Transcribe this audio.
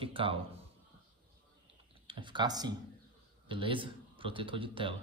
Ficar, ó. Vai ficar assim, beleza? Protetor de tela.